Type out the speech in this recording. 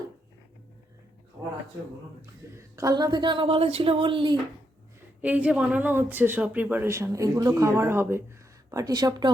খাবার আছে বলো না। কালনা থেকে আনা ভালো ছিল বললি। এই যে বানানো হচ্ছে সব প্রিপারেশন, এগুলো খাবার হবে। পাটি সাপটা।